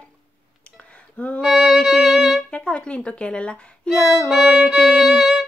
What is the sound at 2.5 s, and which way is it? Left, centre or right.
A woman's voice, left.